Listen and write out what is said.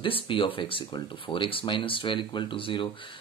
This p of x equal to 4x minus 12 equal to 0.